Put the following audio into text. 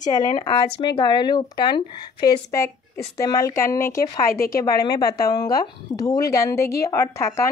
Channel. आज मैं घरेलू उबटन फेस पैक इस्तेमाल करने के फ़ायदे के बारे में बताऊंगा। धूल, गंदगी और थकान।